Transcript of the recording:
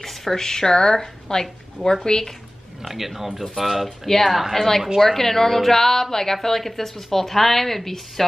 For sure, like work week. Not getting home till 5. And yeah, and like working a normal job. Like I feel like if this was full time, it'd be so